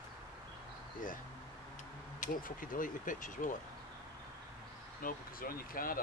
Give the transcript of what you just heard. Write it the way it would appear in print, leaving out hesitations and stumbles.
Yeah. Won't fucking delete my pictures, will it? No, because they're on your card.